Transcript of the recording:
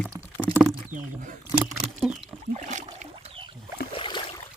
เกี่ยวบ่